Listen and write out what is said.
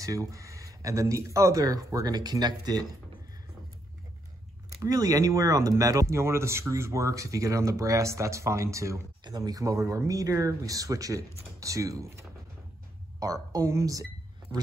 To. And then the other, we're gonna connect it really anywhere on the metal. You know, one of the screws works. If you get it on the brass, that's fine too. And then we come over to our meter, we switch it to our ohms.